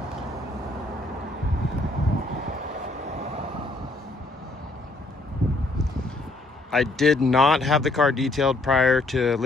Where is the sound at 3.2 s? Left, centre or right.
Centre.